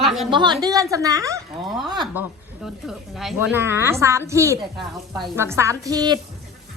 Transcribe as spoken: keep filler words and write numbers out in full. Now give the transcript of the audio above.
บ่ฮอดเดือนซำนะ อ๋อ บ่ โดนเถอะไร บ่นะสามทิศ แต่ข้าเอาไป บักสามทิศ.